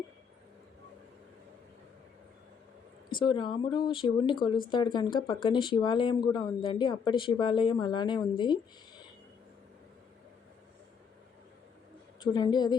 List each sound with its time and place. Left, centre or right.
3.2 s speech: left
12.2 s a woman's voice: centre